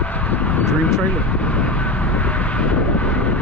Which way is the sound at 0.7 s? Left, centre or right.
Left.